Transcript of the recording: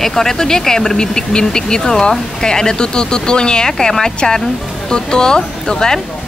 Ekornya tuh dia kayak berbintik-bintik gitu loh, kayak ada tutul-tutulnya ya, kayak macan tutul tuh kan.